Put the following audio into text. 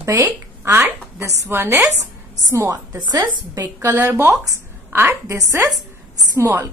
Big and this one is small. This is big color box and this is small.